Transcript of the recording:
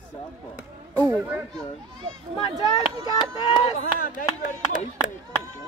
Ooh. Come on, Doug, you got this. Behind, now you ready? Come on.